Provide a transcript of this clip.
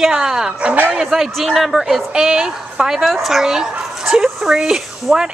Yeah, Amelia's ID number is A5032318.